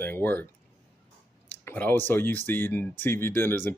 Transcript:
Work. But I was so used to eating TV dinners and